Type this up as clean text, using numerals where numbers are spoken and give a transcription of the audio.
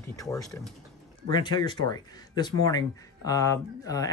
Torsten. We're going to tell your story. This morning,